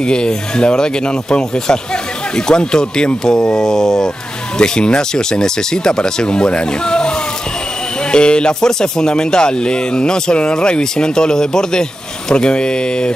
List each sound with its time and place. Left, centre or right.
0.0 s speech: centre